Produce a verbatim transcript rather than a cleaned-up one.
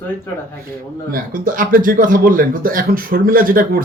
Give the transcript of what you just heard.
চরিত্রটা থাকে অন্যরকম। না, কিন্তু আপনি যে কথা বললেন, কিন্তু এখন শর্মিলা যেটা করছে।